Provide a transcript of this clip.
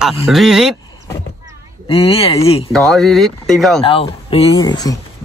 À, Ririt. Ririt là gì? Có Ririt, tin không? Đâu? Ririt là gì?